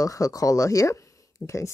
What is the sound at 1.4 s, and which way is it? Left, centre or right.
Speech, left.